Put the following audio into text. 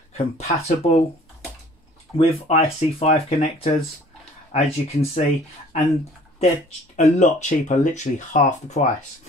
Compatible with IC5 connectors, as you can see, and they're a lot cheaper, literally half the price.